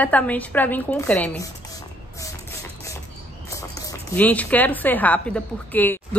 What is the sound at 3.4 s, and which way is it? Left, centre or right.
A woman's voice, centre.